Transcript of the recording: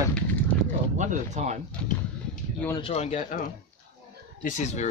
Well, one at a time. You want to try and go, oh, this is very.